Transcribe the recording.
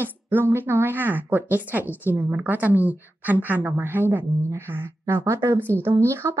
ลงเล็กน้อยค่ะ กด extract อีกทีหนึ่งมันก็จะมีพันๆออกมาให้แบบนี้นะคะ เราก็เติมสีตรงนี้เข้าไป